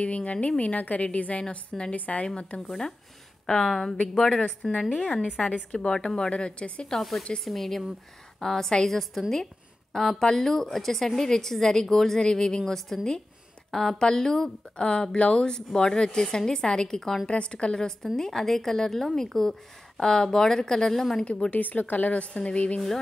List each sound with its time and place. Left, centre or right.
0.0 s a woman's voice: left
2.2 s a woman's voice: left; by 4.4 s centre
4.9 s a woman's voice: left
7.0 s a woman's voice: centre
15.1 s a woman's voice: left
15.5 s a woman's voice: centre
17.3 s a woman's voice: left; by 21.2 s centre
21.2 s a woman's voice: left
21.5 s a woman's voice: left